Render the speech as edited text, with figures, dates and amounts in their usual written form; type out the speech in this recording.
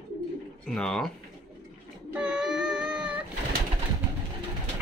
No.